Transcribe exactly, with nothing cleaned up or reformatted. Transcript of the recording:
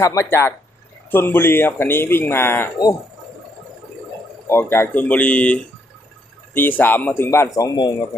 ขับมาจาก ชลบุรีครับคันนี้วิ่งมา โอ้ ออกจากชลบุรี ตีสามมาถึงบ้านสองโมงครับ。